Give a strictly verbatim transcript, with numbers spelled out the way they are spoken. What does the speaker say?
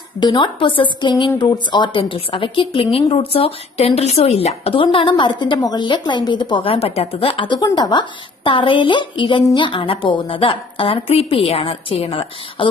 Do not possess clinging roots or tendrils. അവയ്ക്ക് clinging റൂട്ട്സോ ടെൻഡ്രിൽസോ ഇല്ല. അതുകൊണ്ടാണ് മരത്തിന്റെ മുകളിൽ ക്ലൈംബ് ചെയ്ത് പോകാൻ പറ്റാത്തത്. അതുകൊണ്ട് അവ തറയിൽ ഇഴഞ്ഞ് ആണ് പോകുന്നത്. അതാണ് ക്രീപ്പ് ചെയ്യാണ് ചെയ്യണത്. അത്.